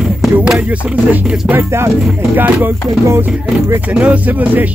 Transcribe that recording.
Your civilization gets wiped out, and God goes and creates another civilization.